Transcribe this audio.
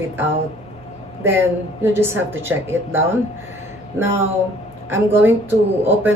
It out, then you just have to check it down. Now I'm going to open.